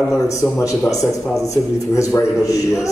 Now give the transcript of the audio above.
I learned so much about sex positivity through his writing over the years.